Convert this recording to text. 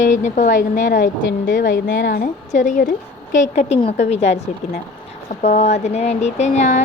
ഇനിയിപ്പോൾ വൈകുന്നേരമായിട്ടുണ്ട്. വൈകുന്നേരമാണ് ചെറിയൊരു കേക്ക് കട്ടിങ്ങൊക്കെ വിചാരിച്ചിരിക്കുന്നത്. അപ്പോൾ അതിന് വേണ്ടിയിട്ട് ഞാൻ.